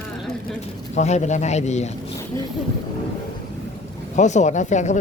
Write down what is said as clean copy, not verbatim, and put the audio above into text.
เขาให้ไปแล้วนะไอดี เขาโสดนะแฟนเขาไป